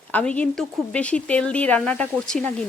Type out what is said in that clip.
আমি কিন্তু খুব বেশি তেল দিয়ে রান্নাটা করছি না। কিন্তু।